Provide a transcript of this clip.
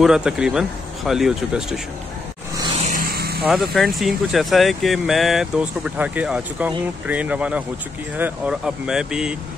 पूरा तकरीबन खाली हो चुका है स्टेशन। हाँ तो फ्रेंड, सीन कुछ ऐसा है कि मैं दोस्त को बिठा के आ चुका हूँ, ट्रेन रवाना हो चुकी है और अब मैं भी।